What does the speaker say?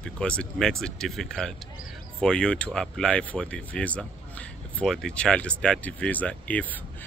Because it makes it difficult for you to apply for the visa, for the child study visa, if